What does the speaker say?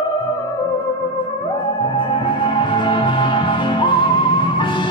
(no speech)